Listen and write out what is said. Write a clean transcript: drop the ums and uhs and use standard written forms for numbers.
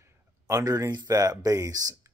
Underneath that base.